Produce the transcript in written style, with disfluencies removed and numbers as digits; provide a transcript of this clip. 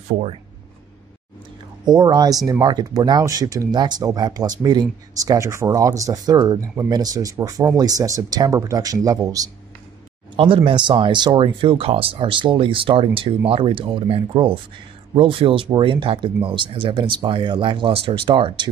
All eyes in the market were now shifted to the next OPEC Plus meeting, scheduled for August 3rd, when ministers will formally set September production levels. On the demand side, soaring fuel costs are slowly starting to moderate oil demand growth. Road fuels were impacted most, as evidenced by a lackluster start to